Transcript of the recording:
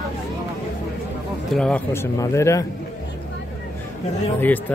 Trabajos en madera. Ahí está.